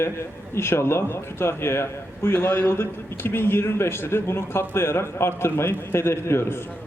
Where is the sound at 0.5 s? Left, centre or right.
Left.